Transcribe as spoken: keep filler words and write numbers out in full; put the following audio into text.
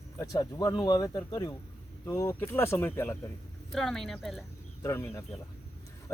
અચ્છા, જુવારનું વાવેતર કર્યું તો કેટલા સમય પહેલાં કર્યું? ત્રણ મહિના પહેલા. ત્રણ મહિના પહેલાં.